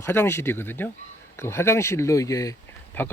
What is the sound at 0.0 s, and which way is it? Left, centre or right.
Speech, centre.